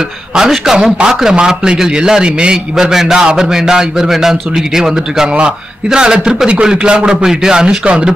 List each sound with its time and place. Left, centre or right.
0.4 s a man's voice: centre
0.9 s a man's voice: centre